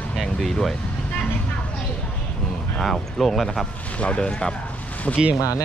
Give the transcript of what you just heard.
แห้งดีด้วย อ้าวโล่งแล้วนะครับ เราเดินกลับ เมื่อกี้ยังมาแน่